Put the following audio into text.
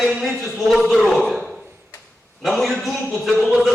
Таємницю свого здоров'я. На мою думку, це було.